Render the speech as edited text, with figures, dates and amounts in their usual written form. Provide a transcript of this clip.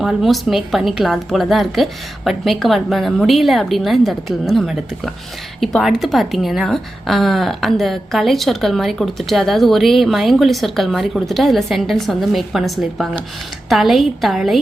Almost make பண்ணிக்கலாம், அது போல் தான் இருக்குது. பட் மேக் பண்ண முடியல அப்படின்னா இந்த இடத்துல இருந்து நம்ம எடுத்துக்கலாம். இப்போ அடுத்து பார்த்தீங்கன்னா அந்த கலை சொற்கள் மாதிரி கொடுத்துட்டு, அதாவது ஒரே மயங்கொலி சொற்கள் மாதிரி கொடுத்துட்டு அதில் சென்டென்ஸ் வந்து மேக் பண்ண சொல்லியிருப்பாங்க. தலை, தழை,